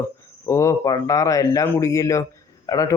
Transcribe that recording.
ഓ പണ്ടാറ എല്ലാം കുടുങ്ങിയല്ലോ. എടാ.